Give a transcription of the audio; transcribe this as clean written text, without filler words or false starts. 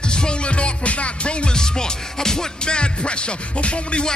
Rolling off from not rolling smart. I put mad pressure on phony.